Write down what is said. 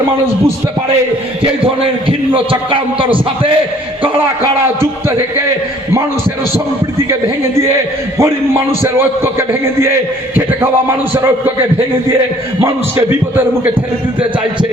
মানুষ বুঝতে পারে যে এই ধরনের ঘৃণ্য চক্রান্তর সাথে কারা কারা যুক্ত থেকে মানুষের সম্প্রীতিকে ভেঙে দিয়ে, গরিব মানুষের ঐক্যকে ভেঙে দিয়ে, খেটে খাওয়া মানুষের ঐক্যকে ভেঙে দিয়ে মানুষকে বিপদের মুখে ঠেলে দিতে চাইছে।